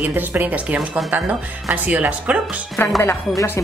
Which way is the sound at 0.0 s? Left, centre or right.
Right.